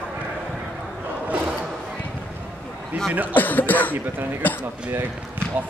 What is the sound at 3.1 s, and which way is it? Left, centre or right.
Speech, right.